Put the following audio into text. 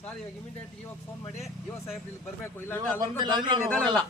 Sir, ಇವಾಗ immediate ಇವಾಗ phone ಮಾಡಿ, ಇವಾಗ ಸಾಹೇಬ್ ಇಲ್ಲಿ ಬರಬೇಕು, ಇಲ್ಲ. ಬಂದಿಲ್ಲ ಅಂದ್ರೆ ಅವ್ನು ಹೋಗಲ್ಲ.